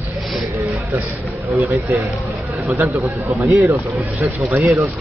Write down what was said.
Estás obviamente en contacto con tus compañeros o con tus ex compañeros.